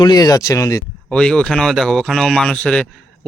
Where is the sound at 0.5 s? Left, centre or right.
Left.